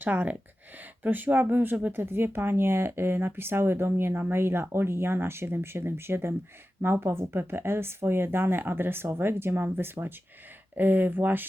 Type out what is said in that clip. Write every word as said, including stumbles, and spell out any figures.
Czarek. Prosiłabym, żeby te dwie panie napisały do mnie na maila olijana siedem siedem siedem małpa w p kropka p l swoje dane adresowe, gdzie mam wysłać właśnie.